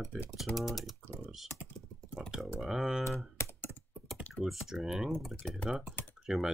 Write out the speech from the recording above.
Capital equals Ottawa toString 이렇게 해서 그리고.